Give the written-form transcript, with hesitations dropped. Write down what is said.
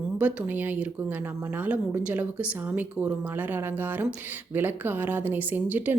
ரொம்ப துணையாக இருக்குங்க. நம்மளால் முடிஞ்ச அளவுக்கு சாமிக்கு ஒரு மலர் அலங்காரம், விளக்கு ஆராதனை செஞ்சுட்டு.